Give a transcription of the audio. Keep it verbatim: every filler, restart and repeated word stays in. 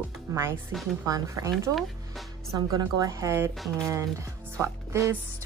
My sinking fund for Angel. So I'm gonna go ahead and swap this.